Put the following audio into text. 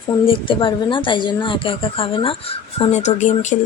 Phone দেখতে পারবে না, তাই জন্য একা একা খাবে না। ফোনে তো গেম খেলতে।